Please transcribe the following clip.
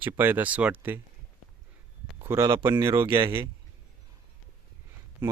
पैदास वाटते. खुराला पण निरोगी आहे.